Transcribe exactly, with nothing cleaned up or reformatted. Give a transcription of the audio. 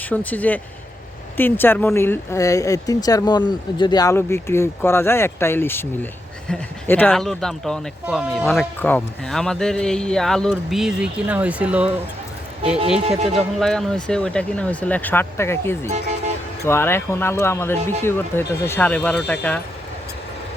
শুনছি যে তিন চার মন ইল- এই, এই তিন চার মন যদি আলু বিক্রি করা যায় একটা ইলিশ মিলে। এটা হ্যাঁ, আলুর দামটা অনেক কম এবার। অনেক কম। হ্যাঁ, আমাদের এই আলুর বীজই কিনা হয়েছিল এ- এই ক্ষেত্রে যখন লাগানো হয়েছে ওইটা কিনা হয়েছিল একশো আট টাকা কেজি। তো আর এখন আলু আমাদের বিক্রি করতে হইতেছে সাড়ে বারো টাকা।